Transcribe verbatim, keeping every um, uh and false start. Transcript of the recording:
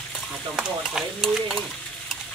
មកចំថតក្រេមួយទេ។